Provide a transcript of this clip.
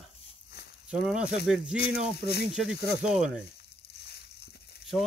Sono nato a Verzino, provincia di Crotone. Sono